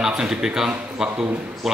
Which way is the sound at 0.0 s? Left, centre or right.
Centre.